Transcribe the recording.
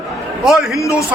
और Hindu.